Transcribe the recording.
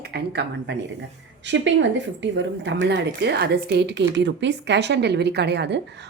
And comment பண்ணிடுங்க. Shipping வந்து 50 வரும் தமிழ்நாடுக்கு. அதர் ஸ்டேட்டுக்கு 80 rupees. Cash on delivery கிடையாது.